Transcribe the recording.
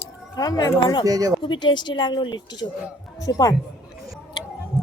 হ্যাঁ, ভালো, খুবই টেস্টি লাগলো লিট্টি চোখা, সুপার।